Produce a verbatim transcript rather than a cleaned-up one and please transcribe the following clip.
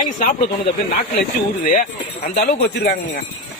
வாங்கி சாப்பிட தோணுது, அப்படியே நாக்குல வச்சு ஊறுது, அந்த அளவுக்கு வச்சிருக்காங்க.